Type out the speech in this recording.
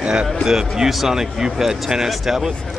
At the ViewSonic ViewPad 10S tablet.